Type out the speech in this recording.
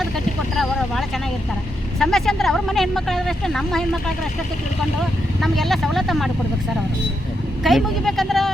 ಕಟ್ಟಿ ಕೊಟ್ಟರೆ ಅವರು ಭಾಳ ಚೆನ್ನಾಗಿರ್ತಾರೆ. ಸಮಸ್ಯೆ ಅಂದ್ರೆ ಅವ್ರ ಮನೆ ಹೆಣ್ಮಕ್ಳಾದ್ರೆ ಅಷ್ಟೇ, ನಮ್ಮ ಹೆಣ್ಮಕ್ಳಾದ್ರೆ ಅಷ್ಟೇ ಅಂತ ತಿಳ್ಕೊಂಡು ನಮಗೆಲ್ಲ ಸವಲತ್ತು ಮಾಡಿಕೊಡ್ಬೇಕು ಸರ್. ಅವರು ಕೈ ಮುಗಿಬೇಕಂದ್ರೆ.